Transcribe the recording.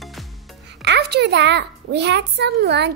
After that, we had some lunch.